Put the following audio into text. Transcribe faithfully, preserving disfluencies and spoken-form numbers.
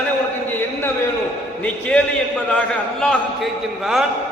உனக்கு இங்கே என்ன வேணும், நீ கேளு என்பதாக அல்லாஹ் கேட்கின்றான்.